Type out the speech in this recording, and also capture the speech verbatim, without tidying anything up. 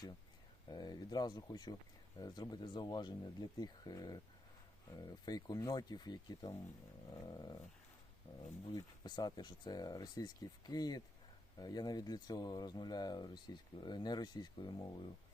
Е, Відразу хочу е, зробити зауваження для тих е, е, фейкометів, які там е, е, будуть писати, що це російський вкид. Е, Я навіть для цього розмовляю російською, е, не російською мовою.